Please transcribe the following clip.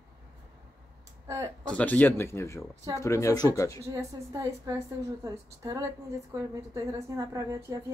To znaczy jednych nie wziął, które miał szukać. Że ja sobie zdaję sprawę z tego, że to jest czteroletnie dziecko, żeby mnie tutaj teraz nie naprawiać. Ja